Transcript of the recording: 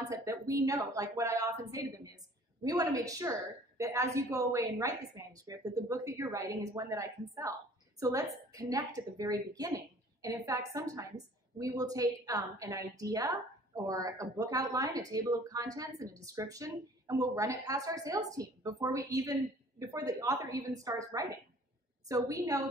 That we know, like what I often say to them is, we want to make sure that as you go away and write this manuscript, that the book that you're writing is one that I can sell. So let's connect at the very beginning. And in fact, sometimes we will take an idea or a book outline, a table of contents and a description, and we'll run it past our sales team before the author even starts writing. So we know